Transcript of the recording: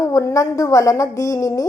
ఉన్నందువలన దీనిని.